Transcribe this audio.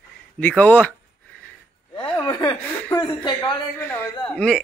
दिखाओ। नहीं।